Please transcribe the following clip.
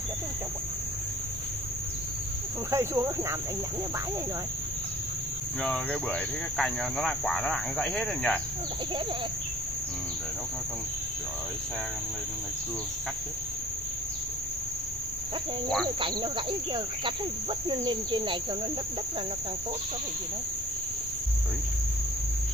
Đất nó chọc. Quay xuống nó nằm anh nhẵn cái bãi này rồi. Nhờ cái bưởi thế cái cành nó là quả nó nặng gãy hết rồi nhỉ? Nó gãy hết rồi. Ừ, để nó con sửa xe lên lấy cưa cắt hết. Cắt những cái cành nó gãy kia, cắt vứt lên trên này cho nó đất đất là nó càng tốt, có phải gì đâu. Đấy.